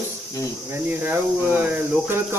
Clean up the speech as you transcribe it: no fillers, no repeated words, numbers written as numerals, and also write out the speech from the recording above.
When you have local cow.